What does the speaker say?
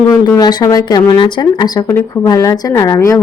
বন্ধুরা, সবাই কেমন আছেন? আশা করি খুব ভালো আছেন, আর আমিও।